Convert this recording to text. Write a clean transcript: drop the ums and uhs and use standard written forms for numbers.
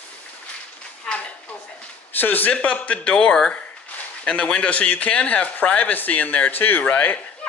Have it open. So zip up the door and the window so you can have privacy in there too, right?